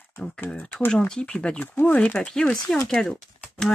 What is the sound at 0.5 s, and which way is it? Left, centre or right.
Speech, left.